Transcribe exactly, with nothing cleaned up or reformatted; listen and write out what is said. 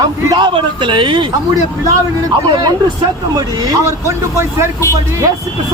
பிதாவிடத்திலே நம்முடைய பிதாவினிடத்திலே அவரை ஒன்று சேர்க்கும்படி அவர் கொண்டு போய் சேர்க்கும்படி இயேசு.